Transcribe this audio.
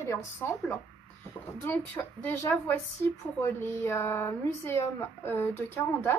Ensemble. Donc déjà voici pour les muséums de Caran.